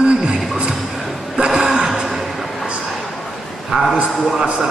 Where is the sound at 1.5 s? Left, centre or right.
Centre.